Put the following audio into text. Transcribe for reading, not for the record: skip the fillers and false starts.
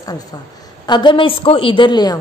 Alpha. अगर मैं इसको इधर ले आऊँ।